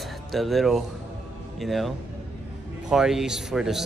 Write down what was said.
The little, you know, parties for the